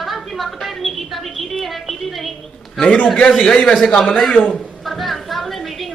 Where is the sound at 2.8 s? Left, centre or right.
Left.